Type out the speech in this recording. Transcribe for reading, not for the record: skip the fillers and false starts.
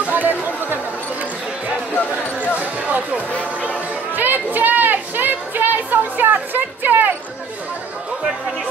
Ale on potem. Szybciej, szybciej, sąsiad, szybciej! Tomek.